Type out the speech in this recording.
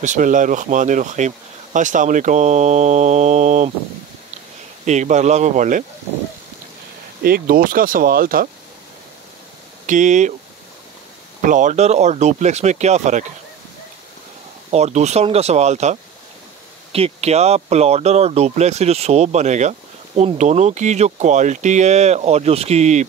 बिस्मिल्लाहिर्रहमानिर्रहीम। अस्सलाम वालेकुम। एक बार अल्लाह को पढ़ लें। एक दोस्त का सवाल था कि प्लॉडर और डुप्लेक्स में क्या फ़र्क है, और दूसरा उनका सवाल था कि क्या प्लॉडर और डुप्लेक्स से जो सोप बनेगा उन दोनों की जो क्वालिटी है और जो उसकी